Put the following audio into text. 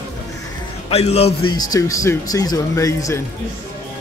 I love these two suits. These are amazing.